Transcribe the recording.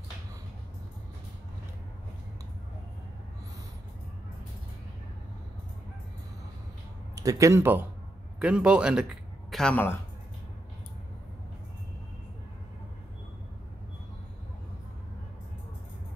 The gimbal and the camera.